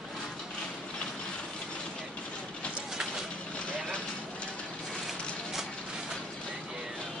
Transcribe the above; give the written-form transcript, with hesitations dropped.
Để về.